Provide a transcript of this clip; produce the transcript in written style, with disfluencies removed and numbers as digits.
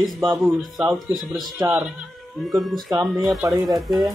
इस बाबू साउथ के सुपरस्टार, इनको भी कुछ काम नहीं है, पड़े ही रहते हैं।